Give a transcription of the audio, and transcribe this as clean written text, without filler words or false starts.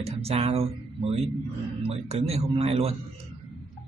Tham gia thôi, mới cứng ngày hôm nay luôn.